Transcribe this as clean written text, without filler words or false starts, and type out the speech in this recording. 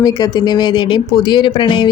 വിക്രത്തിന്റെയും വേദയുടെയും പുതിയൊരു പ്രണയ.